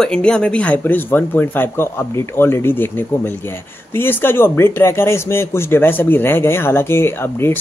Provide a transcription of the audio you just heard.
India में भी HyperOS 1.5 का अपडेट ऑलरेडी देखने को मिल गया है। तो ये इसका जो अपडेट ट्रैकर है, इसमें कुछ डिवाइस अभी रह गए हैं, हालांकि अपडेट्स।